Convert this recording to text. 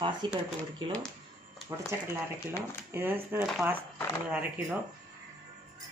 பாசிப்பருப்பு 1 kilo, உடச்சக்கடலை 1/2 kilo, இது வந்து பாஸ் ஒரு 1/2 கிலோ.